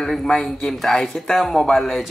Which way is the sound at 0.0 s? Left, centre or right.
Centre.